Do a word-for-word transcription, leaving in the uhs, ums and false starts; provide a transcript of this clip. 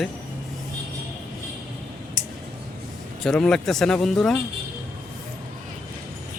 চরম লাগতেছে না বন্ধুরা?